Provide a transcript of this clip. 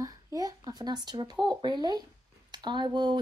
Yeah, nothing else to report really. I will